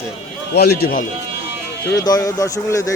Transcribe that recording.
Quality ভালো। সেগুলো দর্শক মূল্যে।